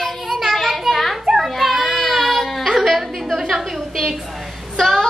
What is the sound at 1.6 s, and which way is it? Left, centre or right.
Baby cry, centre.